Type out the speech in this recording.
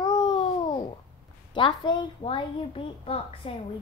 Daffy, why are you beatboxing? We